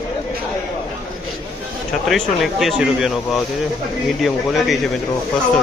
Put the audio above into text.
3681 રૂપિયાનો ભાવ છે. મીડિયમ ક્વોલિટી છે મિત્રો, ફર્સ્ટ.